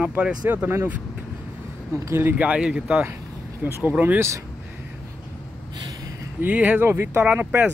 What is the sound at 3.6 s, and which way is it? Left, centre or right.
Speech, right.